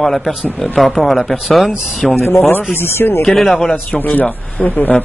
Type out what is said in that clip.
À la personne, si on est Comment on veut se proche, quelle positionner, quoi. est la relation qu'il y a.